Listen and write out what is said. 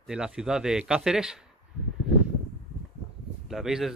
De la ciudad de Cáceres. La veis.